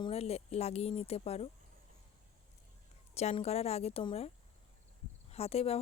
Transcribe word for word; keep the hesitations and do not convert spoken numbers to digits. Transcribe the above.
তোমরা লাগিয়ে নিতে পারো। চান করার আগে তোমরা হাতে ব্যবহার।